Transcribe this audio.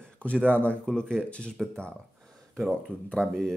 considerando anche quello che ci si aspettava. Però entrambi.